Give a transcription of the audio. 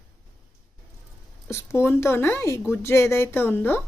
స్పూన్తోన ఈ గుజ్జు ఏదైతే ఉందో.